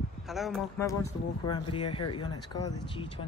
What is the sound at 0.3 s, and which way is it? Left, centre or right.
Speech, centre.